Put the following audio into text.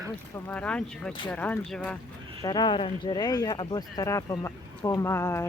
Ось помаранчева чи оранжева, стара оранжерея або стара.